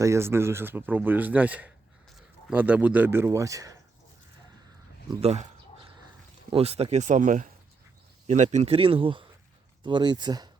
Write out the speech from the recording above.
Та я знизу зараз попробую зняти. Надо буде обірвати. Да. Ось таке саме і на пінкрінгу твориться.